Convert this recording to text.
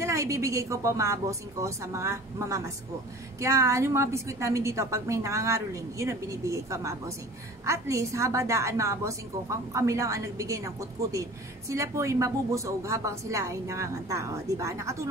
Yan ang ibibigay ko po mga bossing ko sa mga mamamasko. Kaya yung mga biskwit namin dito, pag may nangangaroling, yun ang binibigay ko mga bossing. At least, habadaan mga bossing ko, kung kami lang ang nagbigay ng kutkutin, sila po ay mabubusog habang sila ay nanganganta. O, di ba? Nakatulong.